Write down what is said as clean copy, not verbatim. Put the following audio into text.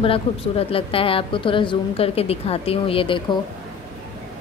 बड़ा खूबसूरत लगता है। आपको थोड़ा जूम करके दिखाती हूँ, ये देखो।